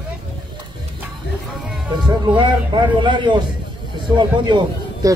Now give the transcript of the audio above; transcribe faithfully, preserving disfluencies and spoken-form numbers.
Tercer lugar, Mario Larios, se sube al podio.